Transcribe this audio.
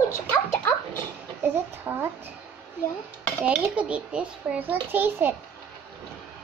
Ouch, ouch, ouch. Is it hot? Yeah. There, you could eat this first. Let's taste it.